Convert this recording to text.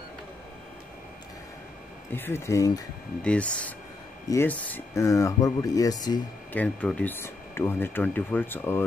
If you think this hoverboard ESC can produce 220 volts or